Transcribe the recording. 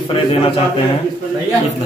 Spray देना चाहते हैं। इस।